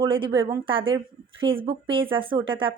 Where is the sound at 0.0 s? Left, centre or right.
Centre.